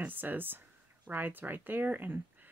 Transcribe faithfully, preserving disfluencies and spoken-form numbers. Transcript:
It says rides right there, and